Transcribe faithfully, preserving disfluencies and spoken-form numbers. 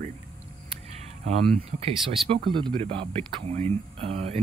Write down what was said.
Um, okay, so I spoke a little bit about Bitcoin uh, in